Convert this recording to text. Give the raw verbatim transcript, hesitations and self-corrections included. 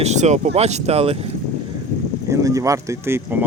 Всього побачити, але іноді варто йти і помалу.